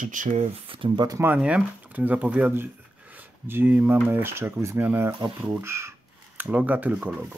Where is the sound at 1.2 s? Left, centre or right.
Right.